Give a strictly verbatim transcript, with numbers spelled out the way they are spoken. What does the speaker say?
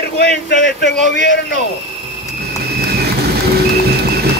Vergüenza de este gobierno.